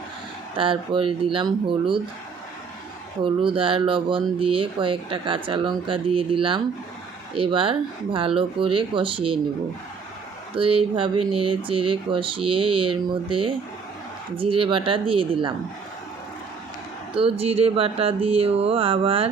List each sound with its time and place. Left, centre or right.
0.5 s speech: right
3.2 s speech: right
10.5 s speech: right
17.4 s speech: right